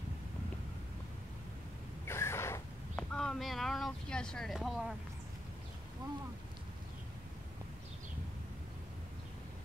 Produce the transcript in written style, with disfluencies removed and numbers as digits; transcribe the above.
Oh man, I don't know if you guys heard it. Hold on. One more.